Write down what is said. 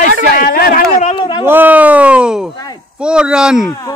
Whoa! 4 run.